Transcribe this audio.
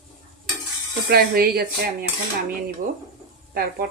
তো প্রায় হয়েই গেছে, আমি এখন নামিয়ে নিব। তারপর।